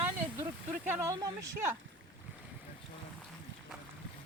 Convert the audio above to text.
Yani durup dururken olmamış ya.